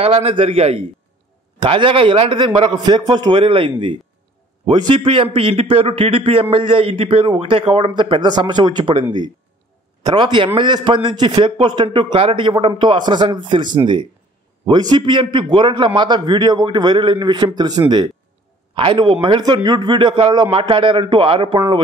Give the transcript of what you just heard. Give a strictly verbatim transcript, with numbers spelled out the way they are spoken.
చాలానే జరిగాయి. తాజాగా ఇలాంటిదే మరొక fake post viral అయింది. వైసీపీ ఎంపీ ఇంటి పేరు, టీడీపీ ఎమ్మెల్యే ఇంటి పేరు ఒకటే కావడంతో పెద్ద సమస్య వచ్చి పడింది. తర్వాత ఎమ్మెల్యే స్పందించి ఫేక్ పోస్ట్ అంటూ క్లారిటీ ఇవ్వడంతో అసలు సంగతి తెలిసింది. YCP MP Gorantla Madhav video ఒకటి వైరల్ అయిన విషయం తెలిసిందే. ఆయన ఓ మహిళతో న్యూడ్ వీడియో కాల్లో మాట్లాడారంటూ ఆరోపణలు.